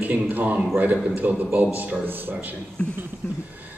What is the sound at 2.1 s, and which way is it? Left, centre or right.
Speech, right.